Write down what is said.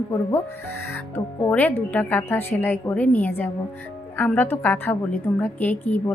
করব। তো করে দুটা কাঁথা সেলাই করে নিয়ে যাব। আমরা তো কাঁথা বলি, তোমরা কে কী বলো।